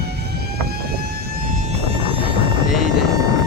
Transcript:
এই যে।